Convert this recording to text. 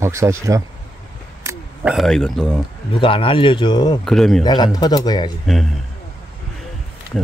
박사시라. 아, 이건 또. 누가 안 알려줘. 그러면. 내가 터덕어야지. 예.